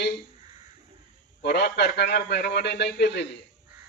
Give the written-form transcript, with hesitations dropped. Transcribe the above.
पराग कारखान्यावर मेहरबानी नाही केलेली आहे.